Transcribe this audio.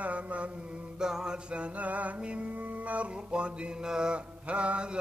من بعثنا من مرقدنا هذا.